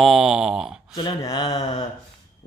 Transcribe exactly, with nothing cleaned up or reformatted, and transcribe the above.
哦。这两天。